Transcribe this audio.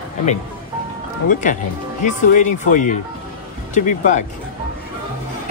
I mean, look at him. He's waiting for you to be back.